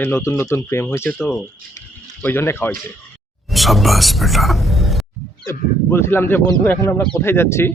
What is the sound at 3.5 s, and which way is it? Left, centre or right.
Speech, centre.